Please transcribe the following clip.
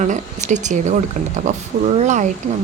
Stitch ചെയ്ത് കൊടുക്കേണ്ടത്. അപ്പോൾ ഫുള്ളായിട്ട് നമ്മൾ